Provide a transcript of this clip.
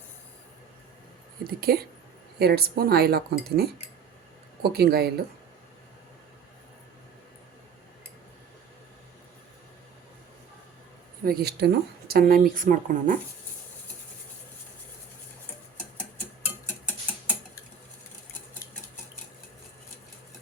ಇದಕ್ಕೆ 2 spoon oil ಹಾಕ್ಕೊತೀನಿ, cooking oil. ಇವಾಗ ಇಷ್ಟನ್ನು ಚೆನ್ನಾಗಿ ಮಿಕ್ಸ್ ಮಾಡ್ಕೊಳೋಣ.